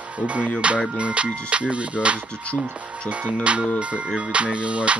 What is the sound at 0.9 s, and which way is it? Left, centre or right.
Speech, right.